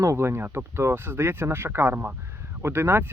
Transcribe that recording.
Оновлення, тобто создається наша карма. 11.